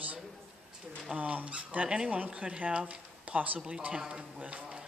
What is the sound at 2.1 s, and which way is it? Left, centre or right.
Speech, right.